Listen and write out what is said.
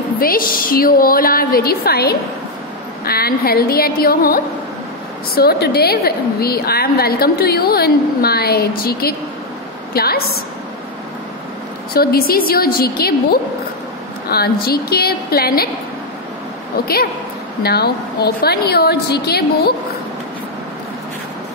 Wish you all are very fine and healthy at your home. So today I am welcome to you in my GK class. So this is your GK book, GK Planet. Okay, now open your GK book.